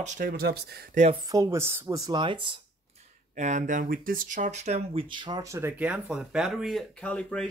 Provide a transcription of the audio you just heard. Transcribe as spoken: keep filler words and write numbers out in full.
Tabletops, they are full with, with lights, and then we discharge them, we charge it again for the battery calibration.